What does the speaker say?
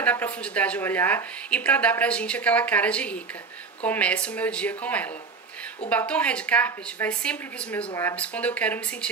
Dar profundidade ao olhar e pra dar pra gente aquela cara de rica. Começo o meu dia com ela. O batom Red Carpet vai sempre pros meus lábios quando eu quero me sentir.